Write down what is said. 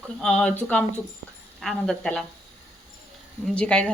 चुकामचुक काय म्हणतात त्याला, म्हणजे काय झालं.